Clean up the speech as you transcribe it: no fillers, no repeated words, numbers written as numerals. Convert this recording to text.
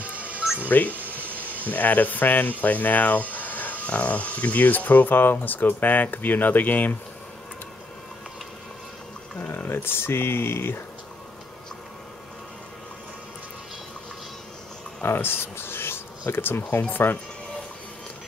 Great. You can add a friend, play now. You can view his profile. Let's go back, view another game. Let's see. Let's look at some Homefront.